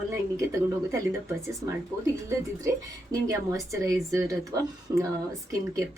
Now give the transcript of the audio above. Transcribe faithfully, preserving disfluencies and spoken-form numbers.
ಆನ್ಲೈನಿಗೆ ತಗೊಂಡು ಹೋಗುತ್ತೆ, ಅಲ್ಲಿಂದ ಪರ್ಚೇಸ್ ಮಾಡ್ಬೋದು. ಇಲ್ಲದಿದ್ದರೆ ನಿಮಗೆ ಆ ಮಾಯ್ಶ್ಚರೈಸರ್ ಅಥವಾ ಸ್ಕಿನ್ ಕೇರ್.